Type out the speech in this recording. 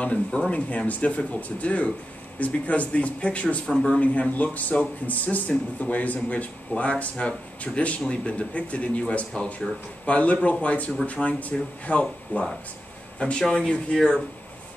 In Birmingham is difficult to do is because these pictures from Birmingham look so consistent with the ways in which blacks have traditionally been depicted in U.S. culture by liberal whites who were trying to help blacks. I'm showing you here